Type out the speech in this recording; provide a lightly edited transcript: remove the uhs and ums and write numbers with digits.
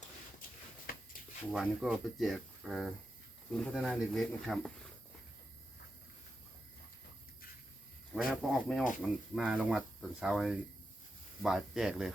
เมื่อวานนี้ก็ไปแจก ศูนย์พัฒนาเด็กเล็กนะครับ ไว้ครับก็ออกไม่ออกมันมาลงวัดตอนเช้าไอ้ บาทแจกเลย